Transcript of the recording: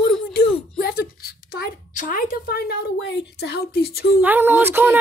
What do we do? We have to try to find out a way to help these two. I don't know what's going on.